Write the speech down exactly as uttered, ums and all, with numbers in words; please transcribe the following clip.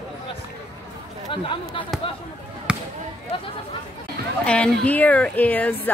And here is